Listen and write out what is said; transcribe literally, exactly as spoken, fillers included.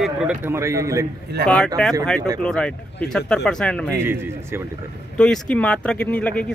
एक प्रोडक्ट हमारा ये कारटैप हाइड्रोक्लोराइड पिछहत्तर परसेंट में। जी जी सेवेंटी फाइव। तो इसकी मात्रा कितनी लगेगी?